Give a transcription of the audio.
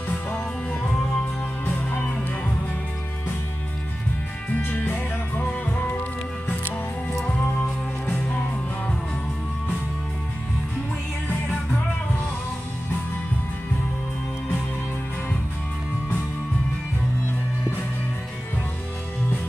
Oh, oh, oh, no. And you let her go. Oh, oh, oh, no. Will you let her go?